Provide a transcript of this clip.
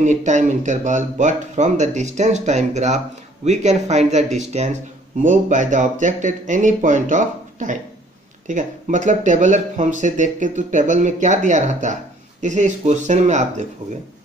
Time interval, but from the distance time graph we can find the distance moved by the object at any point of time. ठीक है, मतलब tabular form से देख के तो table में क्या दिया रहता है, जैसे इस क्वेश्चन में आप देखोगे।